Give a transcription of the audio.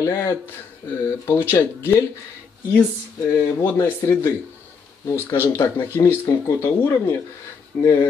Позволяет получать гель из водной среды. Ну, скажем так, на химическом каком-то уровне.